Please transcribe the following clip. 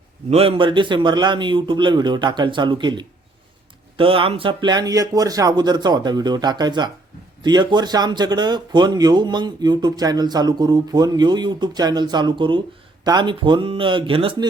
November डिसेंबरला आम्ही यूट्यूबला video टाकायला चालू केले. तर आमचा प्लॅन एक वर्ष अगोदरचा होता व्हिडिओ टाकायचा. तर एक वर्ष आमच्याकडं फोन घेऊ, मग यूट्यूब चॅनल चालू करू, फोन घेऊ, यूट्यूब चॅनल चालू करू. तर आम्ही फोन घेणंच नाही.